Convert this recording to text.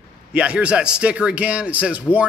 Yeah, here's that sticker again. It says warning.